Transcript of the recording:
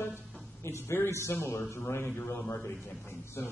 It's very similar to running a guerrilla marketing campaign. So.